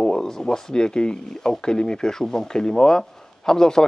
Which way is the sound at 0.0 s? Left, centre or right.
Centre.